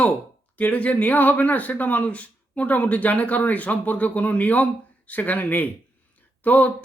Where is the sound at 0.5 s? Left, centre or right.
Left.